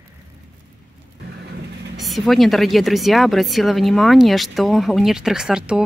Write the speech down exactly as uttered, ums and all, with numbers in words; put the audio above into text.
Сегодня, дорогие друзья, обратила внимание, что у некоторых сортов